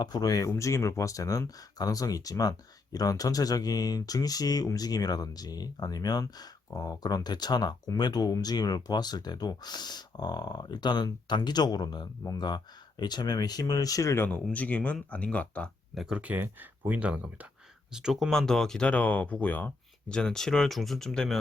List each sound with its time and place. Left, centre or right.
0.0 s speech: left
6.7 s speech: left
14.5 s speech: left
16.1 s speech: right
17.9 s speech: centre
18.9 s speech: centre
20.1 s speech: centre